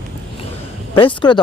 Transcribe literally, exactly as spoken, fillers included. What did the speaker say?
Press করে।